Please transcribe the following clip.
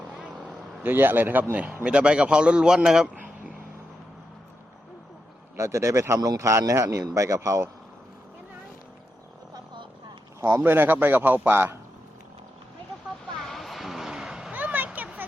เยอะแยะเลยนะครับนี่มีแต่ใบกะเพราล้วนๆนะครับ เราจะได้ไปทำลงทานนะฮะนี่ใบกะเพรา หอมด้วยนะครับ ใบกะเพราป่า ใบกะเพราป่า อืม เมื่อมาเก็บใส่